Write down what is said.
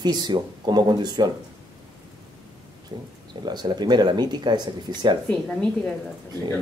Sacrificio como condición. ¿Sí? O sea, la primera, la mítica, es sacrificial. Sí, la mítica es la Sí.